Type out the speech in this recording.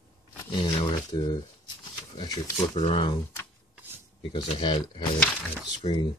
And I would have to actually flip it around because I had the screen.